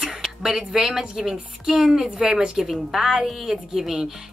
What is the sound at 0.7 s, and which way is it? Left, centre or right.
A woman's voice, centre.